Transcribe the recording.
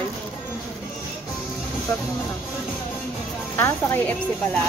Sabi mo na. Ah, sa KFC pala.